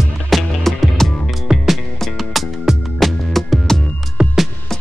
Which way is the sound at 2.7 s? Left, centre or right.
Centre.